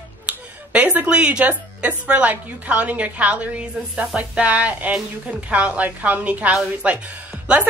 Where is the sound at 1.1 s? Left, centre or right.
Centre.